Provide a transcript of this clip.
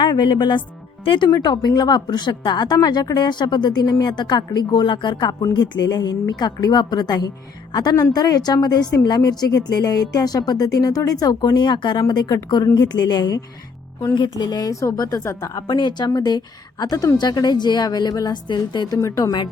Available असते ते तुम्ही टॉपिंगला वापरू शकता. आता माझ्याकडे अशा पद्धतीने मी आता काकडी गोल आकार कापून घेतलेले आहे, मी काकडी वापरत आहे. आता नंतर याच्यामध्ये सिमला मिरची घेतलेली आहे, ते अशा पद्धतीने थोडी चौकोनी आकारामध्ये कट करून घेतलेले आहे. सोबतच आता आपण याच्यामध्ये आता तुमच्याकडे जे अवेलेबल असतील ते तुम्ही टोमॅटो.